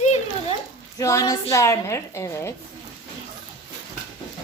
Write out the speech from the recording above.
Vermeer'ın Johannes Vermeer, evet.